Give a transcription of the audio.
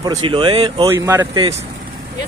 Por Siloé, hoy martes.